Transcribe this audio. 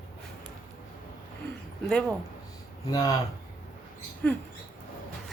দেবো? না।